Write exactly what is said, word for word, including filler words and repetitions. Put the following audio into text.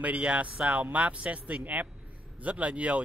Media, Sound, Map, Setting, App, rất là nhiều.